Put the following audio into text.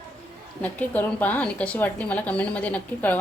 नक्की करून पहा आणि कशी वाटली मला कमेंटमध्ये नक्की कळवा.